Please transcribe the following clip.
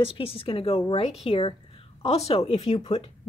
This piece is going to go right here. Also, if you put